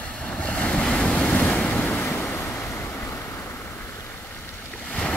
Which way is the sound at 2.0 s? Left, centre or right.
Left.